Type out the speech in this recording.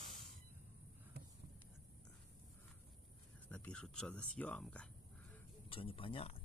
Напишут, что за съемка. Ничего не понятно.